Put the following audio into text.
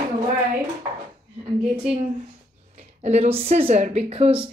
Away and getting a little scissor because